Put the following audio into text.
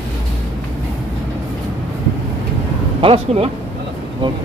خلاص كله. Okay.